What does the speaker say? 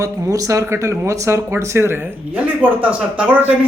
3,000 ಕಟ್ಟಲ್ಲಿ 30,000 ಕೊಡಿಸಿದ್ರೆ. ಎಲ್ಲಿ ಕೊಡ್ತಾರೆ ಸರ್? ತಗೊಳ್ಳೋ ಟೈಮಿಗೆ.